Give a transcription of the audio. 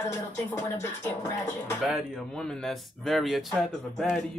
A little thing for when a bitch get ratchet. A baddie, a woman that's very attractive, a baddie.